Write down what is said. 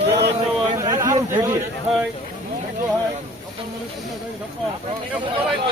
160.